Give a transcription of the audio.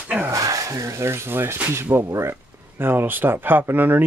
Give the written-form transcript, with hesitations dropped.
There's the last piece of bubble wrap. Now it'll stop popping underneath.